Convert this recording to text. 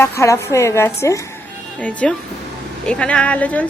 খারাপ হয়ে গেছে। এই যে এখানে আলো জ্বলছে।